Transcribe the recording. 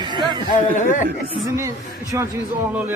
Sizni men ishonchingizni oqlay.